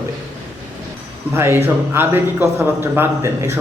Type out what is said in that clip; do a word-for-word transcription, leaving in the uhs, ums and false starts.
ভাই, এসব আবেগী কথাবার্তা বাদ দেন, এসব।